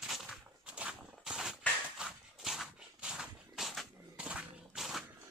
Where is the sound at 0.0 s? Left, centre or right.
Centre.